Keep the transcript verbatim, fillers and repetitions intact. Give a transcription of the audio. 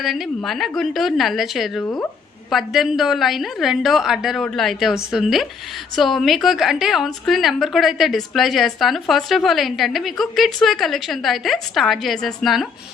కదండి, మన గుంటూరు నల్ల చెరువు పద్దెనిమిదో లైన్ రెండో అడ్డ రోడ్లో అయితే వస్తుంది. సో మీకు అంటే on screen number కూడా అయితే డిస్ప్లే చేస్తాను. First of all ఏంటంటే మీకు కిడ్స్ వేర్ కలెక్షన్తో అయితే స్టార్ట్ చేసేస్తున్నాను.